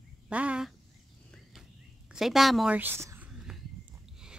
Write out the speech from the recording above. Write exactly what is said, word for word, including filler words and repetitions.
Bye. Say bye, Morris.